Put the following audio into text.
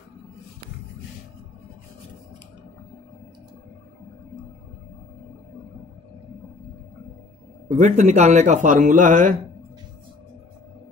Width निकालने का formula है।